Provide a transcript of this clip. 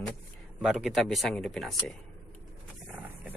Menit baru kita bisa ngidupin AC. Nah, kita.